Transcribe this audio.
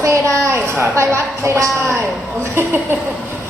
เฟ่ได้ ขาด ไปวัดไม่ได้ ธรรมชาติ โอเค